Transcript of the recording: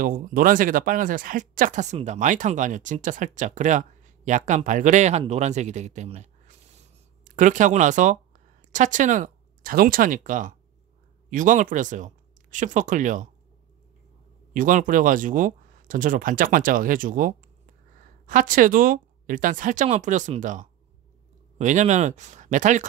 노란색에다 빨간색 살짝 탔습니다. 많이 탄 거 아니에요. 진짜 살짝. 그래야 약간 발그레한 노란색이 되기 때문에. 그렇게 하고 나서 차체는 자동차니까 유광을 뿌렸어요. 슈퍼 클리어 유광을 뿌려가지고 전체적으로 반짝반짝하게 해주고, 하체도 일단 살짝만 뿌렸습니다. 왜냐면 메탈릭.